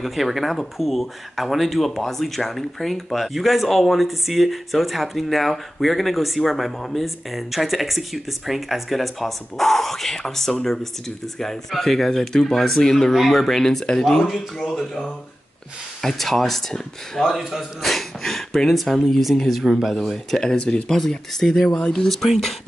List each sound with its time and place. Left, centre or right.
0.0 s speech: centre
14.2 s speech: centre
16.0 s speech: centre
17.4 s speech: centre
19.9 s speech: centre
20.5 s speech: left
20.9 s speech: centre
21.7 s speech: left
22.0 s speech: centre